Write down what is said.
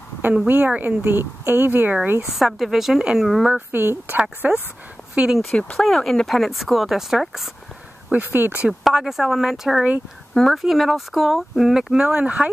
And we are in the Aviary subdivision in Murphy, Texas, feeding to Plano Independent School Districts. We feed to Boggess Elementary, Murphy Middle School, McMillan High